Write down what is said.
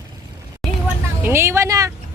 Iniwan na. Iniwan na.